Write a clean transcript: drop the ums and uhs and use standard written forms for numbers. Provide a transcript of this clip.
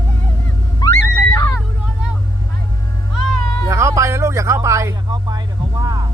อย่าเข้าไปนะลูกอย่าเข้าไป อย่าเข้าไปเดี๋ยวเขาว่า